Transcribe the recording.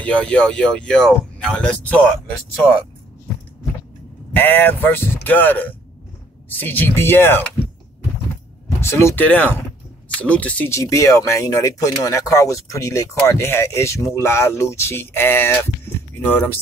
Yo, yo, yo, yo. Now let's talk. Let's talk. Av versus Gutter. CGBL. Salute to them. Salute to CGBL, man. You know, they putting on. That car was a pretty lit car. They had Ish, Moolah, Lucci, Av. You know what I'm